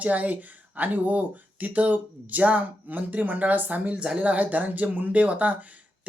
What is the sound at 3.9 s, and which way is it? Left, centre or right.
Speech, right.